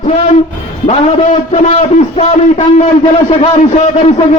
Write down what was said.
বাংলাদেশ জামায়াতে ইসলামী টাঙ্গাইল জেলা শাখার সহকারী।